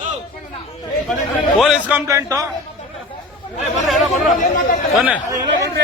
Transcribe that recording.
Police complaint ಬನ್ನಿ.